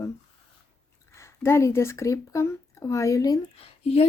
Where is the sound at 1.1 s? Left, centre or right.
Left.